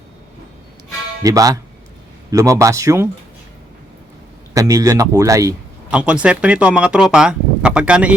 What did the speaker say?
'Di ba? Lumabas yung chameleon na kulay. Ang konsepto nito, mga tropa, kapag ka